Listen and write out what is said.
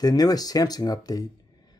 The newest Samsung update.